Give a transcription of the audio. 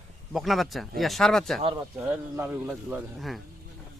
বকনা বাচ্চা, ইয়া সার বাচ্চা। আর বাচ্চা, নাভিগুলো ঝুলা। হ্যাঁ।